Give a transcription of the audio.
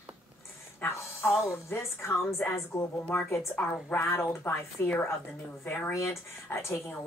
Now, all of this comes as global markets are rattled by fear of the new variant. Taking a